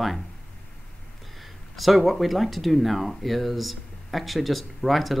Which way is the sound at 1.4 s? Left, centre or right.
Centre.